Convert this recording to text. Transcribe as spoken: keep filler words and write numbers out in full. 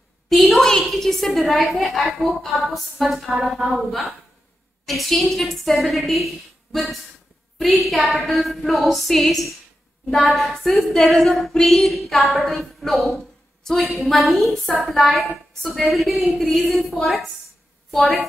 तीनों एक ही चीज से डिराइव है। I hope आपको समझ आ रहा होगा। Exchange rate stability with free capital flow says that since there is a free capital flow, so money supply, so there will be an increase in forex. Forex.